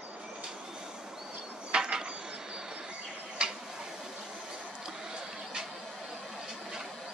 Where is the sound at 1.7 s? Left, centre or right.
Right.